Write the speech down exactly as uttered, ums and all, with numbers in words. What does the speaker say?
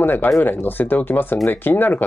もね、概要欄に載せておきますので、気になる方